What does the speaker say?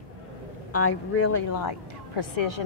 I really liked precision.